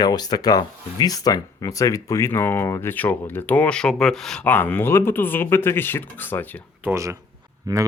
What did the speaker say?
Ось така відстань. Ну, це відповідно для чого? Для того, щоб. А, могли би тут зробити решітку, кстати, теж. Не.